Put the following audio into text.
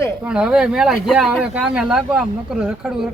પણ હવે મેળા ગયા, હવે કામે લાગો, આમ નકરું રખડવું.